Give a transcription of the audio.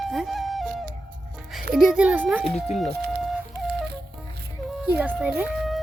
হ্যাঁ, এটিও তিল গাছ না? এটি তিল না। কি গাছ তাইলে?